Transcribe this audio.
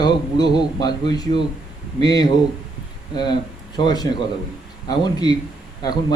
হোক, বুড়ো হোক, মাঝবয়সী হোক, মেয়ে হোক, সবার সঙ্গে কথা বলি। এমনকি এখন।